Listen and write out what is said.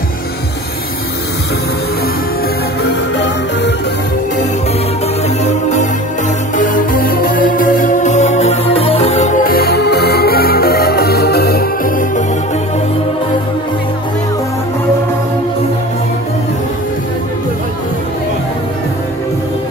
(no speech)